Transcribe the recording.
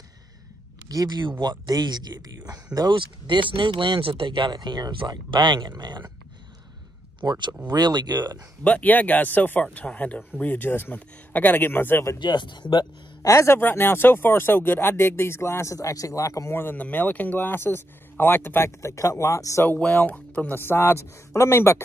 give you what these give you. This new lens that they got in here is like banging, man. Works really good. But yeah, guys, so far, I had to readjust my, I got to get myself adjusted. But as of right now, so far, so good. I dig these glasses. I actually like them more than the Milliken glasses. I like the fact that they cut light so well from the sides. What I mean by